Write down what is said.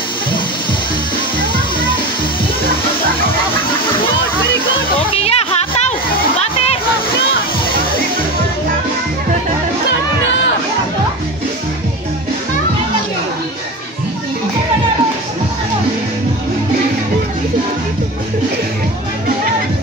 Okay ya, hataw. Kumbate.